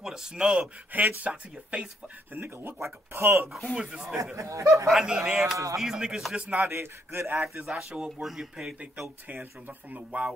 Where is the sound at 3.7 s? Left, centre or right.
Centre.